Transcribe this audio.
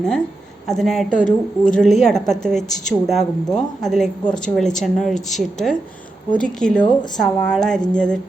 അതിനായിട്ടൊരു ഉരുളി അടപ്പത്ത് വെച്ച് ചൂടാകുമ്പോൾ അതിലേക്ക് കുറച്ച് വെളിച്ചെണ്ണ ഒഴിച്ചിട്ട് 1 കിലോ സവാള അരിഞ്ഞത്.